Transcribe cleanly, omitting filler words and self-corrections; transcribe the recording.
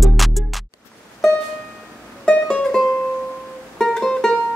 (no speech)